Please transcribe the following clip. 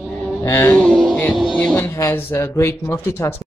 And it even has a great multitasking.